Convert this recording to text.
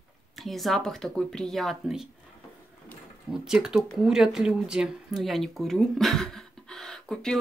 И запах такой приятный. Вот те, кто курят, люди. Ну, я не курю. Купила.